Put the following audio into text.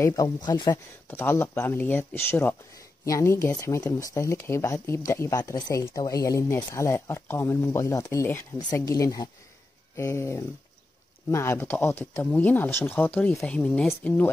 عيب أو مخالفة تتعلق بعمليات الشراء. يعني جهاز حماية المستهلك يبدأ يبعت رسائل توعية للناس على أرقام الموبايلات اللي إحنا مسجلينها مع بطاقات التموين، علشان خاطر يفهم الناس انه.